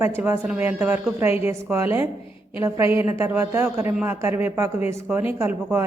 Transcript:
పచ్చివాసన పోయేంత వరకు ఫ్రై చేసుకోవాలి. ఇలా ఫ్రై అయిన తర్వాత ఒక రెమ్మ కరివేపాకు వేసుకొని కలుపుకోవాలి.